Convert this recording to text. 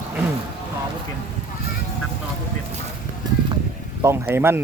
ต่อบ่เป็น ตัดต่อบ่เป็น ต้องให้มัน